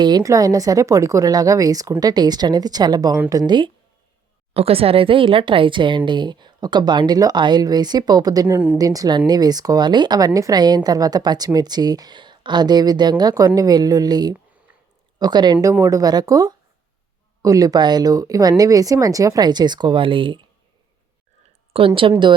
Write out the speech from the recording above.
దేంట్లో అయినా సరే పొడి కూరలాగా వేసుకుంటే టేస్ట్ అనేది చాలా బాగుంటుంది. ఒకసారి అయితే ఇలా ట్రై చేయండి. ఒక బాండిలో ఆయిల్ వేసి పోపు దినుసులు అన్నీ వేసుకోవాలి. అవన్నీ ఫ్రై అయిన తర్వాత పచ్చిమిర్చి, అదేవిధంగా కొన్ని వెల్లుల్లి, ఒక 2-3 వరకు ఉల్లిపాయలు ఇవన్నీ వేసి మంచిగా ఫ్రై చేసుకోవాలి. కొంచెం.